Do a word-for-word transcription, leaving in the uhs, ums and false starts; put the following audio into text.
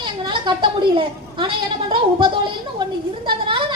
எங்களால கட்ட முடியல. ஆனா என்ன பண்றோம், உபதொழில்னு ஒண்ணு இருந்ததுனால.